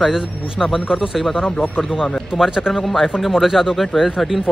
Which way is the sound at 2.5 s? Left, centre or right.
Centre.